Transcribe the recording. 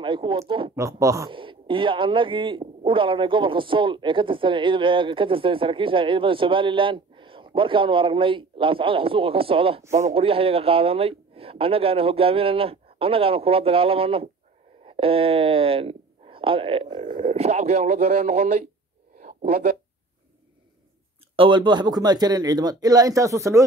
Ay ku wado Baqbaq. Iyo annagii u dhalanay gobolka Sool ee ka tirsan saraakiisha ciidamada Somaliland, markaanu aragnay Laascanood xasuuqa ka socda baanu qoryahayaga qaadanay, annagaana hogaaminana, annagaana kula dagaalamana, shacabkeenu la dareen noqonay. Awalba waxba kuma jareen ciidamada ilaa intaasoo sanood.